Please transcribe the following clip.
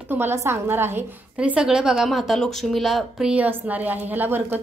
तुम्हाला सांगणार आहे. तरी सगळे बघा माता लक्ष्मीला प्रिय असणारे आहे, ह्याला बरकत.